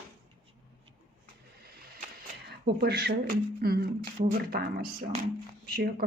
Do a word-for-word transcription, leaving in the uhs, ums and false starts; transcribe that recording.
По-перше, повертаємося, що я